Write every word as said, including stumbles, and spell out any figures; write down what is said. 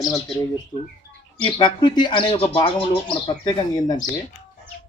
ధన్యవాదాలు తెలియజేస్తూ, ఈ ప్రకృతి అనే ఒక భాగంలో మన ప్రత్యేకంగా ఏంటంటే.